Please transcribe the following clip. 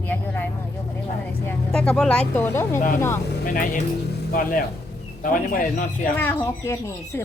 เหลืออยู่หลายมืออยู่บ่ได้ว่าได้เสี่ยงอยู่ แต่ก็บ่หลายตัวเด้อแม่พี่น้อง ไม่ไหนเห็นก่อนแล้ว แต่ว่ายังไม่ได้นอนเสียง แต่ว่า67นี่ซื้อ